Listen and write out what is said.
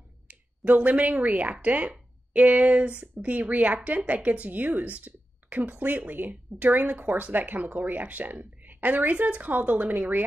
The limiting reactant is the reactant that gets used completely during the course of that chemical reaction. And the reason it's called the limiting